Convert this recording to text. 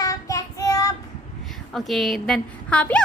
कैसे हो आप? Okay, then Habia.